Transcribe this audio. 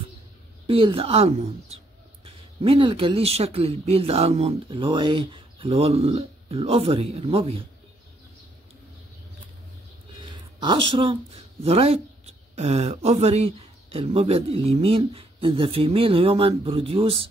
Peeled almond. مين اللي كان ليه شكل ال peeled almond؟ اللي هو إيه؟ اللي هو ال ovary، المبيض. 10، the right ovary، المبيض اليمين، in the female human produce.